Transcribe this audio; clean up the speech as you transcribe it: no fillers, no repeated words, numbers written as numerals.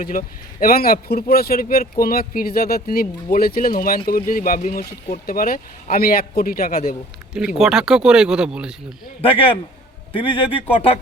করেছিল এবং ফুরফুরা শরীফের কোনো এক পীরজাদা তিনি বলেছিলেন হুমায়ুন কবির যদি বাবরি মসজিদ করতে পারে আমি 1 কোটি টাকা দেবো। তিনি কটাক্ষ করে এই কথা বলেছিলেন। দেখেন, তিনি যদি কটাক্ষ